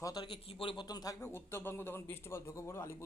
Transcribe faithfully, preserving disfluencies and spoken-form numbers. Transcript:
তারিখে কী পরিবর্তন থাকবে? উত্তরবঙ্গে তখন বৃষ্টিপাত ঢুকে পড়বে, আলিপুর।